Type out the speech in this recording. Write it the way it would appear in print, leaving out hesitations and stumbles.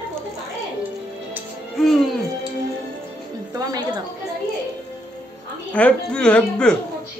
তোমার মেয়েকে দাও। Happy happy.